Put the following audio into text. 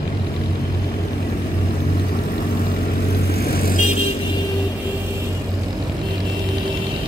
(no speech)